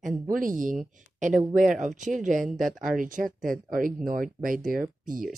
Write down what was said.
and bullying and aware of children that are rejected or ignored by their peers.